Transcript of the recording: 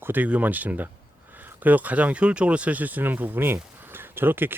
그거 되게 위험한 짓입니다. 그래서 가장 효율적으로 쓰실 수 있는 부분이 저렇게.